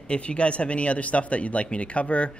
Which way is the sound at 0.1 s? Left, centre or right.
Left.